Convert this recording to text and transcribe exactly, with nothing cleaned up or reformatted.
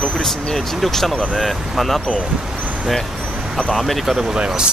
独立にね、尽力したのがね、まあ、NATO、ね、あとアメリカでございます。